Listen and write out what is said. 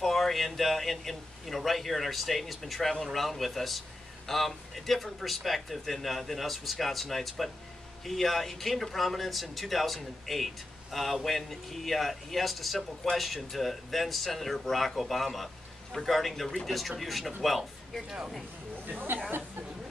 Far and you know, right here in our state, and he's been traveling around with us. A different perspective than us Wisconsinites, but he came to prominence in 2008 when he asked a simple question to then Senator Barack Obama regarding the redistribution of wealth. You're joking.